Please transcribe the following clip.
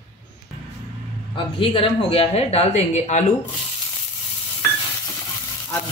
अब घी गरम हो गया है, डाल देंगे आलू। अब।